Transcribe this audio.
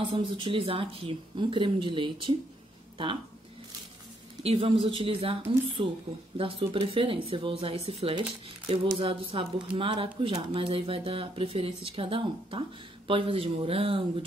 Nós vamos utilizar aqui um creme de leite, tá? E vamos utilizar um suco da sua preferência. Eu vou usar esse Flash, eu vou usar do sabor maracujá, mas aí vai da preferência de cada um, tá? Pode fazer de morango, de